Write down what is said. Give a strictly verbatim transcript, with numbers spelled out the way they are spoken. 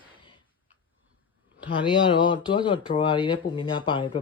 ဒါလေးကတော့သူကတော့ drawer တွေလည်းပုံများများပါတယ်အတွက်။